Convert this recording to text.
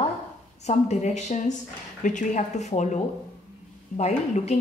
Some directions which we have to follow by looking.